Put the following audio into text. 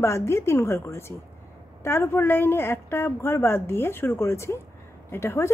বাদ দিয়ে 3 ঘর করেছি। তার উপর লাইনে একটা ঘর বাদ দিয়ে শুরু করেছি। এটা হয়েছে।